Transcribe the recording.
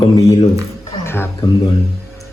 ก็มีลูก ครับ คำนวณ